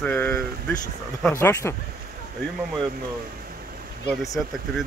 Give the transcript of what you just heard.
Se diše sad. A zašto? Imamo jedno 20-ak,